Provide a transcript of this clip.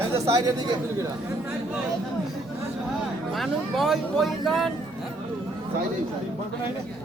সাইডের দিকে। মানুষ বই বই যান।